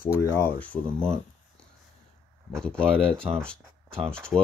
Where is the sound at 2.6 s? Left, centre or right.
Centre.